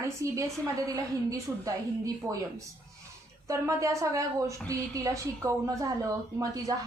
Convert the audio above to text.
आणि CBSEमध्ये तिला हिंदीसुद्धा आहे, हिंदी पोयम्स. तर मग त्या सगळ्या गोष्टी तिला शिकवणं झालं. मग तिचा.